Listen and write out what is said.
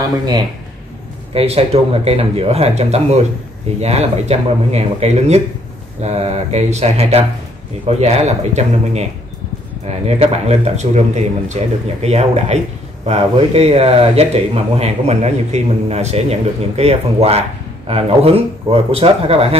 30.000. Cây size trung là cây nằm giữa 280 thì giá là 730.000, và cây lớn nhất là cây size 200 thì có giá là 750.000. Nếu các bạn lên tận showroom thì mình sẽ được nhận cái giá ưu đãi, và với cái giá trị mà mua hàng của mình đó, nhiều khi mình sẽ nhận được những cái phần quà ngẫu hứng của shop ha các bạn ha.